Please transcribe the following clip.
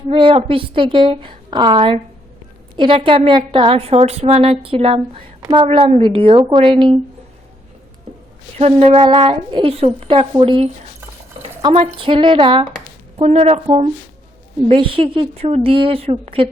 Office থেকে, আর এটাকে আমি একটা শর্টস বানাচ্ছিলাম, ভাবলাম ভিডিও করে নিই। সন্ধেবেলায় এই স্যুপটা করি। আমার ছেলেরা কোনো রকম বেশি কিছু দিয়ে স্যুপ খেতে।